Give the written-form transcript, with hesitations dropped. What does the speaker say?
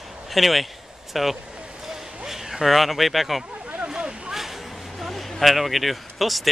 Anyway, so we're on our way back home. I don't know what we're gonna do. Those stairs.